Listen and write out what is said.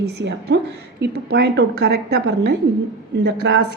ஈஸியாக இருக்கும். இப்போ பாயிண்ட் அவுட் கரெக்டாக பாருங்கள். இந்த கிராஸ்.